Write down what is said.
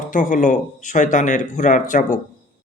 অর্থ হল শয়তানের ঘোড়ার চাবুক।